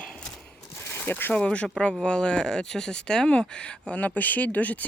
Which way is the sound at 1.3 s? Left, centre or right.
Left.